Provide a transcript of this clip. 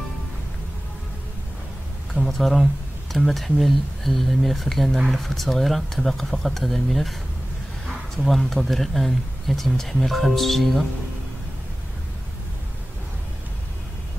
كما ترون تم تحميل الملفات لأنها ملفات صغيرة، تبقى فقط هذا الملف. سوف ننتظر الآن يتم تحميل 5 جيجا.